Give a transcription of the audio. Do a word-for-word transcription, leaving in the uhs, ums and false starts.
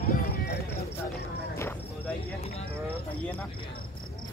सही है ना।